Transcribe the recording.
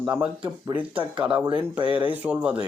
நமக்கு பிடித்த கடவுளின் பெயரை சொல்வது.